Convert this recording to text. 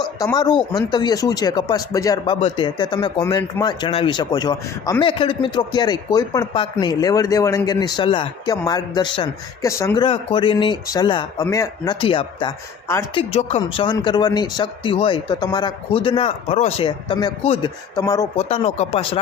તમારું મંતવ્ય શું છે કપાસ બજાર બાબતે તે તમે કોમેન્ટમાં જણાવી શકો છો. અમે ખેડૂત મિત્રો ક્યારેય કોઈ પણ પાકની લેવડ દેવડ અંગેની સલાહ કે માર્ગદર્શન કે સંગ્રહખોરીની સલાહ અમે નથી આપતા. આર્થિક જોખમ સહન કરવાની શક્તિ હોય તો તમારા ખુદના ભરોસે તમે ખુદ તમારો પોતાનો કપાસ.